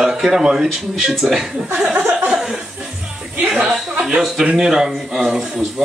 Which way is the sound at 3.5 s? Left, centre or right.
Centre.